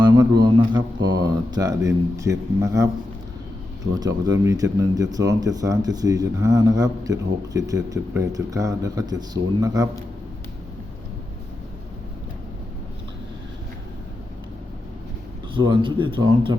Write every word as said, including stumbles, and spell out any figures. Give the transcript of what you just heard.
อยมัดรวมนะครับก็จะเด่นเจ็ดนะครับ ตัวเจาะก็จะมีเจ็ดหนึ่ง เจ็ดสอง เจ็ดสาม เจ็ดสี่ เจ็ดห้านะครับเจ็ดหก เจ็ดเจ็ด เจ็ดแปด เจ็ดเก้าแล้วก็เจ็ดศูนย์นะครับ ส่วนชุดที่สองจะ